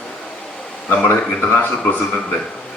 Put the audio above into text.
നമ്മുടെ international president.